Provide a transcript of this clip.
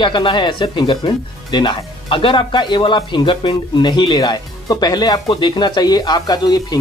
क्या करना है, ऐसे फिंगरप्रिंट देना है। अगर आपका ये वाला फिंगरप्रिंट नहीं ले रहा है तो पहले आपको देखना चाहिए आपका जो ये